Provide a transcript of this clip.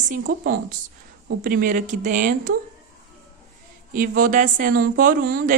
5 pontos. O primeiro aqui dentro. E vou descendo um por um,